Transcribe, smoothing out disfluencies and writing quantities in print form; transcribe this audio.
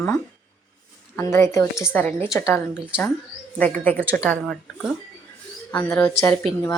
అందరూ అయితే వచ్చేసారండి. చుట్టాలను పిలిచాం, దగ్గర దగ్గర చుట్టాల మట్టుకు అందరూ వచ్చారు. పిన్ని.